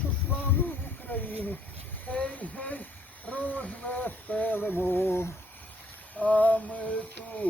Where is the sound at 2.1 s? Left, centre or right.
Left.